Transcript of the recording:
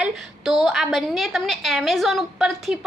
તો આ બંને તમને એમેઝોન ઉપરથી.